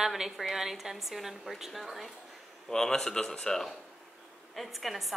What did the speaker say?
Have any for you anytime soon, unfortunately. Well, unless it doesn't sell. It's gonna sell.